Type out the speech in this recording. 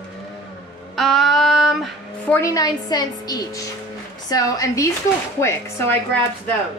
49 cents each. So, and these go quick, so I grabbed those.